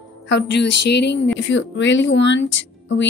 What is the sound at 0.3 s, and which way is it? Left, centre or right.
Speech, left.